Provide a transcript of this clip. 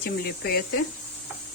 Потім ліпити.